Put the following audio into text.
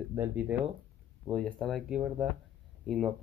Del video, pues ya estaba aquí, ¿verdad? Y no.